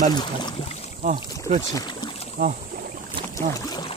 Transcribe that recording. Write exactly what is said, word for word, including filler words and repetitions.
어, 그렇지. 어, 어.